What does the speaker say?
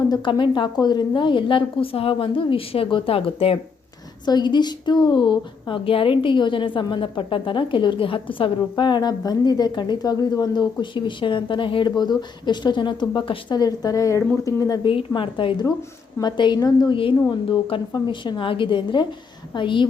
ಒಂದು ಕಮೆಂಟ್ ಹಾಕೋದ್ರಿಂದ ಎಲ್ಲರಿಗೂ ಸಹ ಒಂದು ವಿಷಯ ಗೊತ್ತಾಗುತ್ತೆ. ಸೊ ಇದಿಷ್ಟು ಗ್ಯಾರಂಟಿ ಯೋಜನೆ ಸಂಬಂಧಪಟ್ಟಂತನ. ಕೆಲವ್ರಿಗೆ 10,000 ರೂಪಾಯಿ ಹಣ ಬಂದಿದೆ. ಖಂಡಿತವಾಗ್ಲೂ ಇದು ಒಂದು ಖುಷಿ ವಿಷಯ ಅಂತಲೇ ಹೇಳ್ಬೋದು. ಎಷ್ಟೋ ಜನ ತುಂಬ ಕಷ್ಟದಲ್ಲಿರ್ತಾರೆ, 2-3 ತಿಂಗಳಿಂದ ವೆಯ್ಟ್ ಮಾಡ್ತಾಯಿದ್ರು. ಮತ್ತು ಇನ್ನೊಂದು ಏನು ಒಂದು ಕನ್ಫರ್ಮೇಷನ್ ಆಗಿದೆ ಅಂದರೆ ಈ.